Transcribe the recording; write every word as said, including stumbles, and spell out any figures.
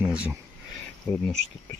Знизу. Видно, що тут.